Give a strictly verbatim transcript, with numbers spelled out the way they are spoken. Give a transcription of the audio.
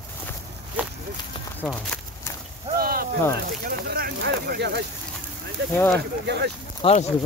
صح. ها. ها. ها.